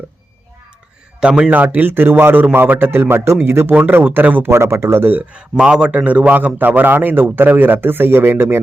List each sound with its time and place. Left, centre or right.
1.2 s a man's voice: right
1.5 s a man's voice: right
3.8 s a man's voice: right
4.4 s speech: right
5.4 s a man's voice: centre; by 8.6 s right